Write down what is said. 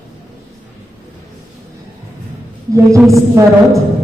Я есть народ.